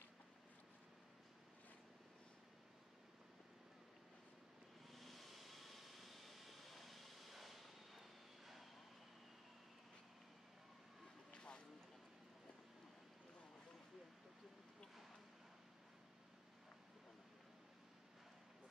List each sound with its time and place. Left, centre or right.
4.9 s vehicle: centre
11.3 s vehicle: left